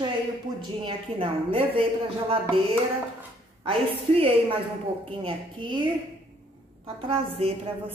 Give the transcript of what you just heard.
O pudim aqui não. Levei pra geladeira, aí esfriei mais um pouquinho aqui pra trazer pra vocês.